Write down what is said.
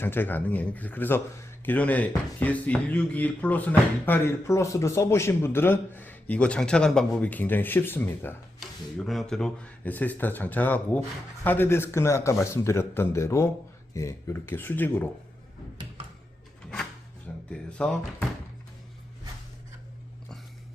장착이 가능해요. 그래서 기존에 DS1621 플러스나 1821 플러스를 써보신 분들은 이거 장착하는 방법이 굉장히 쉽습니다. 이런 형태로 SSD 다 장착하고 하드디스크는 아까 말씀드렸던 대로 이렇게 수직으로 이 상태에서.